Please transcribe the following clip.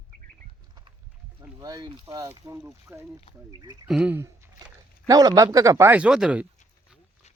અને વાવીને પા કુંડું કાંઈ નહીં પાયું. ના, ઓલા બાપ કાકા પાય શોધ રહ્યો.